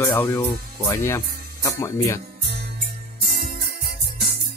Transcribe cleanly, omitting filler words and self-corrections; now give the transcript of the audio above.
Audio của anh em khắp mọi miền.